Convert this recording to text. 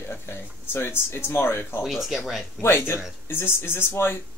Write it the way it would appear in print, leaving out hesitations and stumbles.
Okay. So it's Mario Kart. We need to get red. Wait, is this why?